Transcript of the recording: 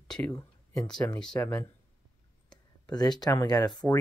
2 in 77. But this time we got a 40.